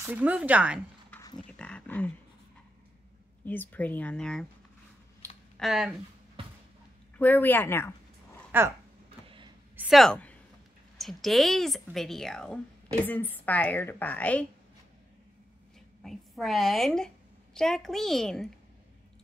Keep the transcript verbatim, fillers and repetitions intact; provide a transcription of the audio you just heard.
We've moved on. Look at that. Mm. He's pretty on there. Um, where are we at now? Oh, so today's video is inspired by my friend Jacqueline.